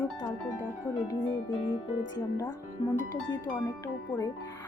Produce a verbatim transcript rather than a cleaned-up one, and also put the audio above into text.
তারপর দেখো রেডি হয়ে বেরিয়ে পড়েছি আমরা। মন্দিরটা যেহেতু অনেকটা উপরে।